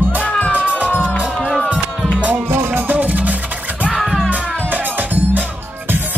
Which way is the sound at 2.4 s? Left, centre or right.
Right.